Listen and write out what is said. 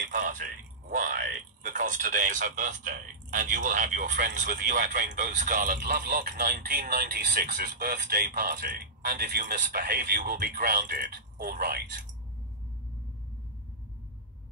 Party. Why? Because today is her birthday, and you will have your friends with you at Rainbow Scarlet Lovelock 1996's birthday party, and if you misbehave you will be grounded, alright.